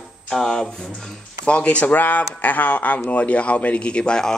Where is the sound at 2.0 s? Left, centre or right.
Left.